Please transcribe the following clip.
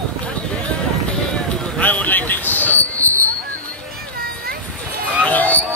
I would like this.